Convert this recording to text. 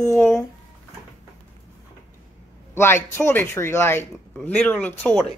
Like toiletry, like literally toilet.